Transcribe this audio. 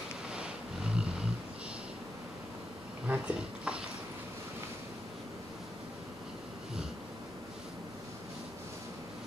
Nothing.